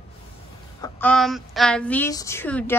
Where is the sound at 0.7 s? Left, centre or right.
Centre.